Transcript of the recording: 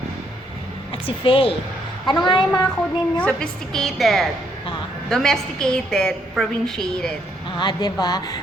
At si Faye. Ano nga yung mga code name niyo? Sophisticated, domesticated, provinciated. Ah, 'di ba?